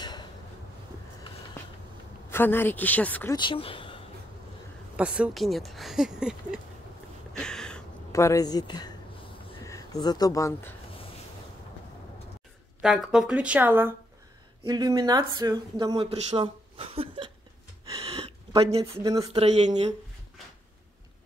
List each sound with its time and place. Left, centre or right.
0.0 s a sound: centre
2.2 s speech: centre
3.3 s speech: left
4.9 s speech: centre
7.3 s a sound: centre
9.7 s speech: centre
12.8 s speech: centre; by 17.3 s right
18.5 s speech: right
18.8 s speech: centre
19.3 s speech: right